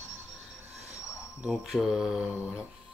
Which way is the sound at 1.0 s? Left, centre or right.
Left.